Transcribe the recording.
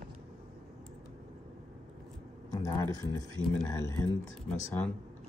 أنا عارف إن في منها الهند مثلا.